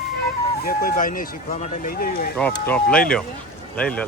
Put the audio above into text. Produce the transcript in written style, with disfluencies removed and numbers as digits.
જે કોઈ ભાઈને શીખવા માટે લઈ જવી હોય. ટોપ ટોપ, લઈ લ્યો, લઈ લ્યો.